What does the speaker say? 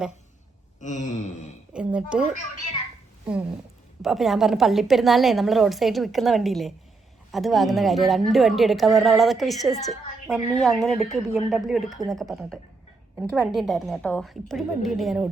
എന്നിട്ട് അപ്പോൾ ഞാൻ പറഞ്ഞു, പള്ളിപ്പെരുന്നാളിനെ നമ്മൾ റോഡ് സൈഡിൽ വിൽക്കുന്ന വണ്ടിയില്ലേ, അത് വാങ്ങുന്ന കാര്യം, രണ്ട് വണ്ടി എടുക്കാൻ പറഞ്ഞാൽ അവളതൊക്കെ വിശ്വസിച്ച്, മമ്മി അങ്ങനെ എടുക്ക്, BMW എടുക്ക് എന്നൊക്കെ പറഞ്ഞിട്ട്. എനിക്ക് വണ്ടി ഉണ്ടായിരുന്നു കേട്ടോ, ഇപ്പോഴും വണ്ടിയുണ്ട്, ഞാൻ.